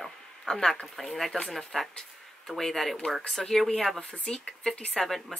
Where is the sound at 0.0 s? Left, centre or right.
Centre.